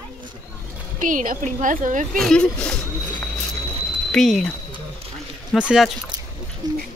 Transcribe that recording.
पीण, अपनी भाषा में पीण। पीण। मस्त जाचू।